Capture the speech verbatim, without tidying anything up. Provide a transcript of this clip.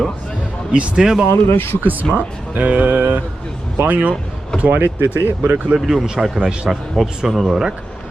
İsteğe bağlı da şu kısma e, banyo tuvalet detayı bırakılabiliyormuş arkadaşlar opsiyon olarak.